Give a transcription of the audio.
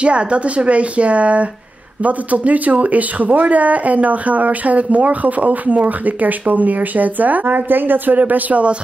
Ja, dat is een beetje wat het tot nu toe is geworden. En dan gaan we waarschijnlijk morgen of overmorgen de kerstboom neerzetten. Maar ik denk dat we er best wel wat